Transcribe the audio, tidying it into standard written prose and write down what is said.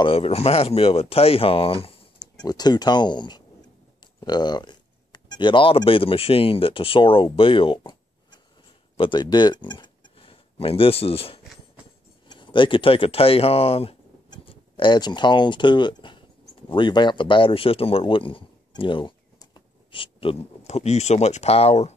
Of it reminds me of a Tejon with two tones. It ought to be the machine that Tesoro built, but they didn't. I mean, this is, they could take a Tejon, add some tones to it, revamp the battery system where it wouldn't, you know, use so much power.